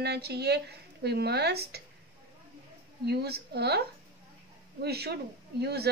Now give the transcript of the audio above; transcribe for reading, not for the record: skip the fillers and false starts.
चाहिए। We should use.